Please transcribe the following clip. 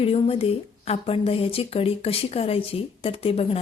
व्हिडिओमध्ये आपण दह्याची कढी कशी करायची तर ते बघणार.